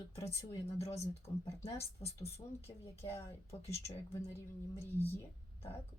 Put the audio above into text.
Працює над розвитком партнерства, стосунків, яке поки що якби на рівні мрії, так?